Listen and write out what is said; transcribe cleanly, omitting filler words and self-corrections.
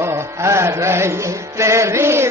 அறையில்.